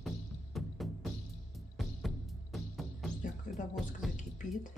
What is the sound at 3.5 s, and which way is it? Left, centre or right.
Music, left.